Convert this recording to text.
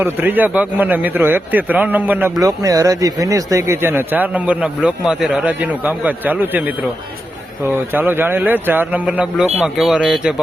ત્રીજા ભાગમાં ને મિત્રો, 1થી 3 નંબરના બ્લોકની હરાજી ફિનિશ થઈ ગઈ છે અને 4 નંબરના બ્લોકમાં અત્યારે હરાજીનું કામકાજ ચાલુ છે મિત્રો. તો ચાલો જાણી લે 4 નંબરના બ્લોકમાં કેવા રહે છે.